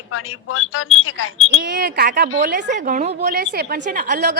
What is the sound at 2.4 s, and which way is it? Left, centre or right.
A woman's voice, right.